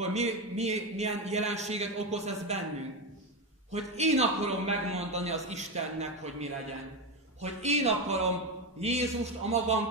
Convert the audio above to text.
Milyen jelenséget okoz ez bennünk? Hogy én akarom megmondani az Istennek, hogy mi legyen. Hogy én akarom Jézust a magam.